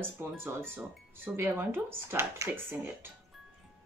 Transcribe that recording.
Spoons also. So we are going to start fixing it.